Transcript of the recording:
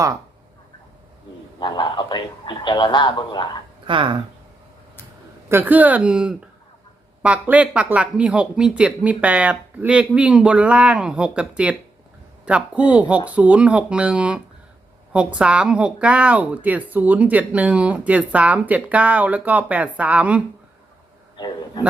นั่นล่ะเอาไปพิจารณาเบิ่งล่ะ ค่ะ ก็คืออันปักเลขปักหลักมี6มี7มี8เลขวิ่งบนล่าง6กับ7จับคู่60 61 63 69 70 71 73 79แล้วก็83 เออ